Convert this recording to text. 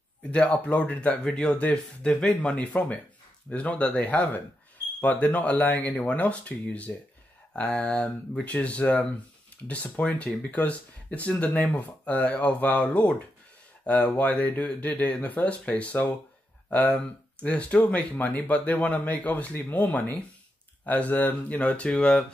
They uploaded that video, they've made money from it. It's not that they haven't, but they're not allowing anyone else to use it, which is disappointing, because it's in the name of our Lord, why they did it in the first place. So they're still making money, but they want to make obviously more money, as you know, to.